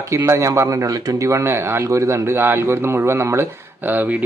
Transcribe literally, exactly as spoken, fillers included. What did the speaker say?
ബാക്കിയുള്ള ഞാൻ പറഞ്ഞിട്ടുള്ള twenty one algorithm ഉണ്ട്. ആ ആൽഗോരിതം മുഴുവൻ നമ്മൾ വീഡിയോ.